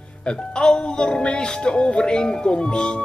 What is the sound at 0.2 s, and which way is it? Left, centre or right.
Speech, centre.